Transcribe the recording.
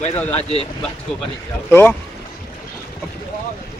ભર્યો તો આજે બાચકો ભરી જાવ. તો.